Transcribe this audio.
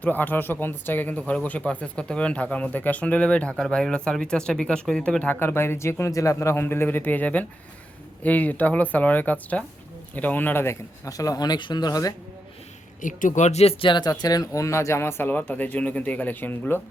1850 টাকা কিন্তু ঘরে বসে পারচেস করতে পারবেন। ঢাকার মধ্যে cash on delivery, ঢাকার বাইরে হলো সার্ভিস চার্জটা বিকাশ করে দিতে হবে। ঢাকার বাইরে যে কোনো জেলায় আপনারা হোম ডেলিভারি পেয়ে যাবেন। এটা হলো সালোয়ারের কাজটা, এটা ওনারা দেখেন আসলে অনেক সুন্দর হবে। একটু গর্জিয়াস যারা চাচ্ছিলেন ওড়না, জামা, সালোয়ার, তাদের জন্য কিন্তু এই কালেকশনগুলো।